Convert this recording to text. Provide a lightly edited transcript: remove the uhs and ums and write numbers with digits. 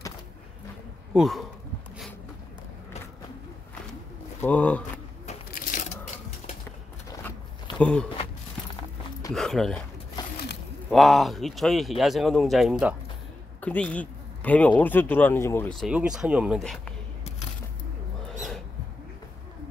이거 와, 저희 야생화 농장입니다. 근데 이 뱀이 어디서 들어왔는지 모르겠어요. 여기 산이 없는데.